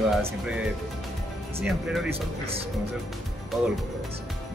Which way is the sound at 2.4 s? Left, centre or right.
Centre.